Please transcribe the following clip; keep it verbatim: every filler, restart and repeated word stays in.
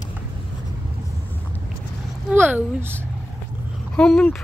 Lowe's Home.